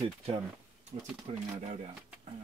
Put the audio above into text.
What's it putting that out at?